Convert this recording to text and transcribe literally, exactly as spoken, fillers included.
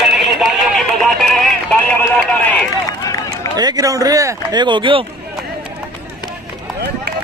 करने के लिए तालियों की बजाते रहे, तालियां बजाता रहे। एक ही राउंड रहे, एक हो गयो।